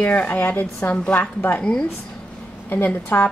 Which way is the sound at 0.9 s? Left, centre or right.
Centre.